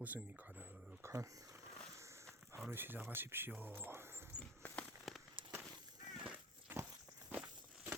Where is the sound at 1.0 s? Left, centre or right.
Right.